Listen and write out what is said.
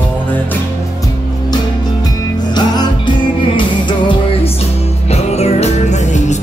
Morning. I didn't always know their names.